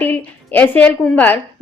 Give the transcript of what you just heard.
SL Kumbhar.